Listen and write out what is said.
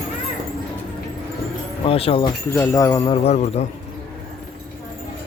Maşallah güzel de hayvanlar var burada.